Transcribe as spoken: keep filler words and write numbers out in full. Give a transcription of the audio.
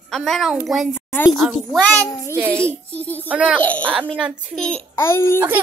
I meant on Wednesday. On Wednesday. Oh no, no, I mean on Tuesday. Okay.